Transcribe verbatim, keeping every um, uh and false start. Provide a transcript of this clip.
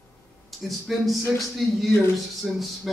It's been sixty years since.